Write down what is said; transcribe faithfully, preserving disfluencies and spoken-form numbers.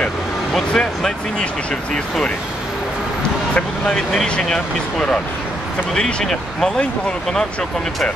Бо це найцинічніше в цій історії. Це буде навіть не рішення міської ради. Це буде рішення маленького виконавчого комітету.